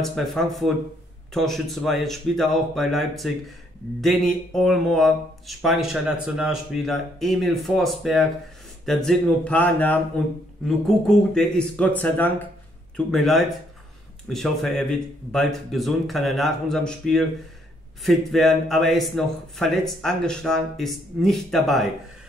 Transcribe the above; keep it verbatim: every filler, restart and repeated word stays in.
Bei Frankfurt Torschütze war, jetzt spielt er auch bei Leipzig. Dani Olmo, spanischer Nationalspieler, Emil Forsberg, das sind nur ein paar Namen. Und Nkunku, der ist Gott sei Dank, tut mir leid, ich hoffe, er wird bald gesund, kann er nach unserem Spiel fit werden, aber er ist noch verletzt, angeschlagen, ist nicht dabei.